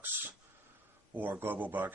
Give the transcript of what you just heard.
Or Global Buck.